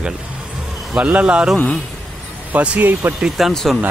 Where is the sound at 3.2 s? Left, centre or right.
Centre.